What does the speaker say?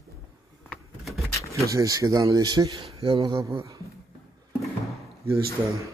Ko'rsatishga davom etsak, yana qapı girishdan.